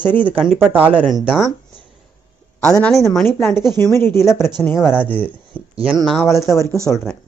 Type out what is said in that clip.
சரி, இது கண்டிப்பாக டாலரண்ட் தான். அதனால் இந்த மணி பிளான்ட்டுக்கு ஹியூமிடிட்டியில் பிரச்சனையே வராது. நான் வளர்த்த வரைக்கும் சொல்கிறேன்.